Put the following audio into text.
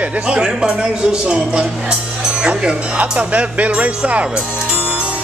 All right, everybody knows this song, thing. Here we go. I thought that was Billy Ray Cyrus.